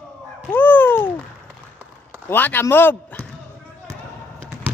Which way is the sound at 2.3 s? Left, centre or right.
Left.